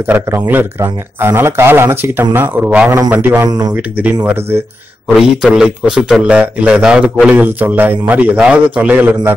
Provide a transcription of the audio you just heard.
கறக்கிறவங்களும் இருக்கிறாங்க. அதனால கால் அணைச்சிக்கிட்டோம்னா ஒரு வாகனம், வண்டி வாகனம் நம்ம வீட்டுக்கு திடீர்னு வருது, ஒரு ஈ தொல்லை, கொசு தொல்லை, இல்லை ஏதாவது கோழிகள் தொல்லை, இந்த மாதிரி ஏதாவது தொல்லைகள் இருந்தா.